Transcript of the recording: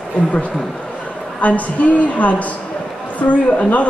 In Britain. And he had, through another